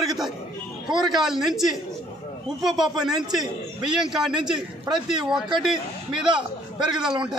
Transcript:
పెరుగుతాయి. కూరగాయల నుంచి, ఉప్పు పప్పు నుంచి, బియ్యం కాడి నుంచి ప్రతి ఒక్కటి మీద పెరుగుదల ఉంటాయి.